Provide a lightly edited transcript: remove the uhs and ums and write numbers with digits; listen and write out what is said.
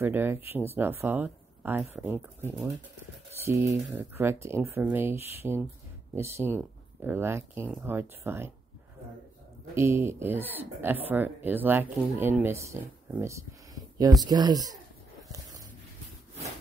For directions not followed. I for incomplete work. C for correct information missing or lacking, hard to find. E is effort is lacking and missing or missing. Yes, guys.